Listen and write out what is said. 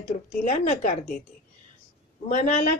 तृप्तीला नकार देते. मनाला.